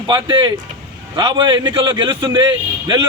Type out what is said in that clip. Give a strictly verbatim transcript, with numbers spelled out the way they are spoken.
Party రాబోయే ఎన్నికల్లో గెలుస్తుంది. నెల్లూరు.